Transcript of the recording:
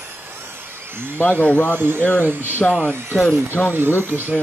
Michael, Robbie, Aaron, Sean, Cody, Tony, Lucas, and